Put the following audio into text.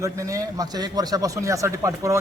संघटनेने मागच्या एक वर्षापासून यासाठी पाठपुरावा.